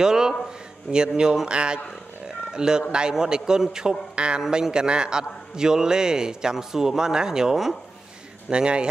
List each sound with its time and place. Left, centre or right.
0.0 s a man's voice: centre
2.2 s roaring cats: centre
2.9 s a man's voice: centre
8.5 s speech: right